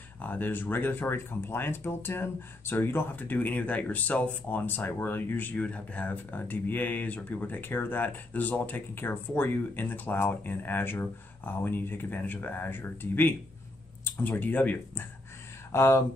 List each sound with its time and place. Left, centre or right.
0.2 s speech: left
14.0 s a sound: left
14.3 s speech: left
15.7 s speech: left